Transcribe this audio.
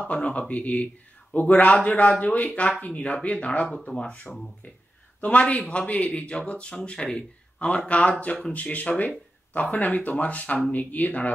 হবে হে। ওগো রাজ রাজ একাকী নীরবে দাঁড়াবো তোমার সম্মুখে। তোমার এই ভবের এই জগৎ সংসারে আমার কাজ যখন শেষ হবে তখন আমি তোমার সামনে গিয়ে দাঁড়াবো।